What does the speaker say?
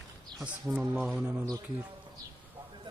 حسبنا الله ونعم الوكيل.